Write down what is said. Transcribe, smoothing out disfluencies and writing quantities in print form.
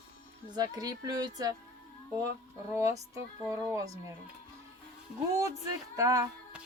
Закріплюється по росту, по розміру. Гудзик та